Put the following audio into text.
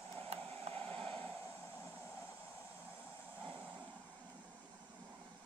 (no speech)